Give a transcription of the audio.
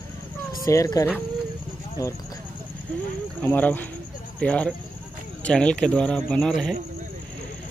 Share करें और हमारा प्यार चैनल के द्वारा बना रहे।